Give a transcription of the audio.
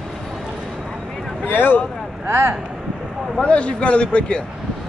Miguel? Ah. Mandaste ficar ali para quê?